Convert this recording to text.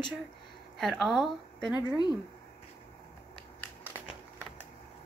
Had all been a dream.